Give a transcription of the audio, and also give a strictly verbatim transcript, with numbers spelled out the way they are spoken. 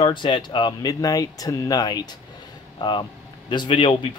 Starts at uh, midnight tonight. Um, this video will be